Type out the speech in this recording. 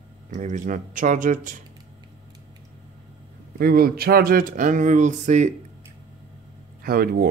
Maybe it's not charged. We will charge it and we will see how it works.